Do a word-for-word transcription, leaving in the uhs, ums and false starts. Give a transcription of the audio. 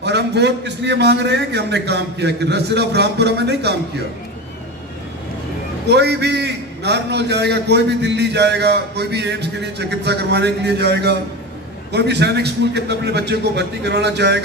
और हम वोट किस लिए मांग रहे हैं कि हमने काम किया, कि सिर्फ रामपुरा में नहीं काम किया। कोई भी नारनौल जाएगा, कोई भी दिल्ली जाएगा, कोई भी एम्स के लिए चिकित्सा करवाने के लिए जाएगा, कोई भी सैनिक स्कूल के अंदर अपने बच्चे को भर्ती करवाना चाहेगा।